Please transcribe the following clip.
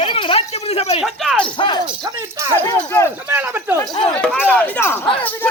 ராஜ்யபதி சபை. கட்டார். கதைத்தார். கமலபட்டோர். மாதா பிதா.